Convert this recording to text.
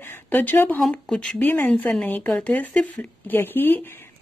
तो जब हम कुछ भी मेंशन नहीं करते, सिर्फ यही।